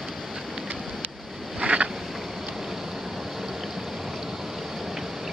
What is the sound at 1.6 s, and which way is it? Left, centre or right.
Vehicle, right.